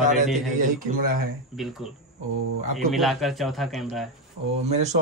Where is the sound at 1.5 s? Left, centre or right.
Centre.